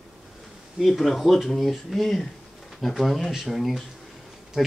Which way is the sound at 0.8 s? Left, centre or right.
Centre.